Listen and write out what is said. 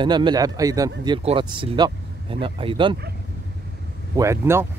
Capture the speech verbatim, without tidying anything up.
هنا ملعب أيضا ديال كره السلة هنا أيضا، وعندنا.